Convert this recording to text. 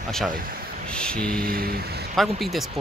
Așa e. Și fac un pic de sport.